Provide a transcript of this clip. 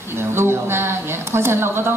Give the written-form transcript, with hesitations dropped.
แมว รูปหน้าอย่างเงี้ยเพราะฉะนั้นเราก็ต้อง